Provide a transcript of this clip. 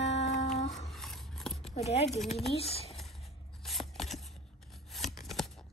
Wait, did I give you these?